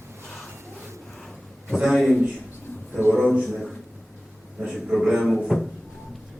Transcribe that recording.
Zajęć całorocznych, naszych problemów.